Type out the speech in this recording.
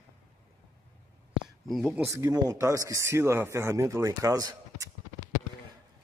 Não vou conseguir montar, eu esqueci a ferramenta lá em casa.